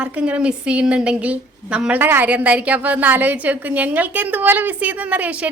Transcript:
ആർക്കിങ്ങനെ miss ചെയ്യുന്നുണ്ടെങ്കിൽ നമ്മളുടെ കാര്യം എന്തായിരിക്കും? അപ്പോൾ ഒന്ന് ആലോചിച്ച് നോക്കും. ഞങ്ങൾക്ക് എന്തുപോലെ മിസ് ചെയ്യുന്നതെന്നറിയാം.